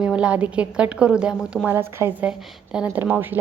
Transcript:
मी म्हणलं आधी cake cut करू द्या, मग तुम्हालाच खायचं आहे. त्यानंतर मावशीला.